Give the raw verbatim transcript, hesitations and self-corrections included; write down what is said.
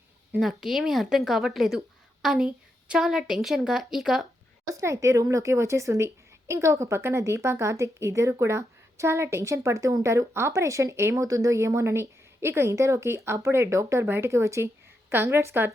నాకేమీ అర్థం కావట్లేదు అని చాలా టెన్షన్గా ఇక జ్యోత్స్న అయితే రూమ్లోకి వచ్చేస్తుంది. ఇంకా ఒక పక్కన దీపా, కార్తిక్ ఇద్దరు కూడా చాలా టెన్షన్ పడుతూ ఉంటారు, ఆపరేషన్ ఏమవుతుందో ఏమోనని. ఇక ఇంతలోకి అప్పుడే డాక్టర్ బయటకు వచ్చి కంగ్రాట్స్ కార్తిక్.